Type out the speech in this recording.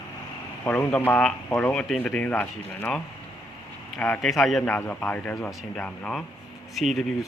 ဘောလုံးသမားဘောလုံးအသင်းသတင်းစာရှိမယ်နော်။ကိစ္စရပ်များဆိုတာဘာတွေလဲဆိုတာရှင်းပြမယ်နော်။ CW။